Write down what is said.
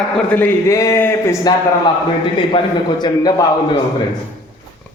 ప్రకృతిలో ఇదే పిసినాతనాలు అప్పుడు ఏంటంటే ఈ పని మీకు కొంచెం ఇంకా బాగుంది ఫ్రెండ్స్.